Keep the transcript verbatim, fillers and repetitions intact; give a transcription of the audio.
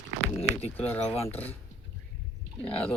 ఈ దిక్కులో రవ్వ అంటారు. యాదో.